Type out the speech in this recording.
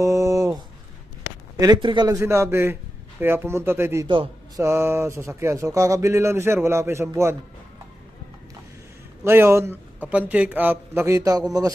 Electrical ang sinabi, kaya pumunta tayo dito sa sasakyan. So kakabili lang ni sir, wala pa isang buwan. Ngayon, upon check up, nakita ko mga